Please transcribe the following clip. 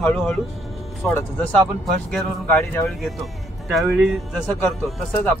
हळूहळू सोडायचं. जसं आपण फर्स्ट गिअरवरून गाडी ज्यावेळी घेतो त्यावेळी जसं करतो तसंच.